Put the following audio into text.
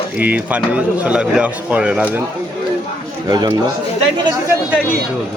এই পানি চলাফেরা করে না যেন, এর জন্য।